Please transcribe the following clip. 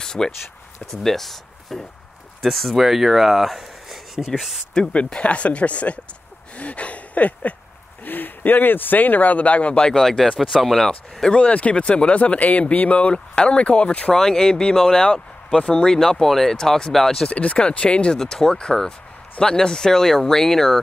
Switch. It's this. This is where your stupid passenger sits. You gotta be insane to ride on the back of a bike like this with someone else. It really does keep it simple. It does have an A and B mode. I don't recall ever trying A and B mode out, but from reading up on it, it talks about it just kind of changes the torque curve. It's not necessarily a reiner.